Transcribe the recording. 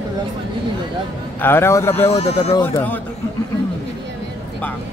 Ahora otra pregunta, otra pregunta. Va.